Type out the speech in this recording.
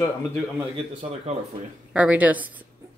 I'm gonna get this other color for you. Are we just...